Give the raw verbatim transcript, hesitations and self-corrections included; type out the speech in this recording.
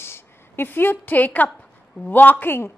If you take up walking.